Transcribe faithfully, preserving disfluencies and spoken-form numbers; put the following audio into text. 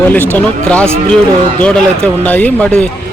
పోలిస్టను cross breed దూడలు అయితే ఉన్నాయి. మరి.